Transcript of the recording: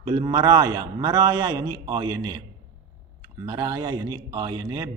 بالمرايا، مرايا یعنی آینه، مرايا یعنی آینه.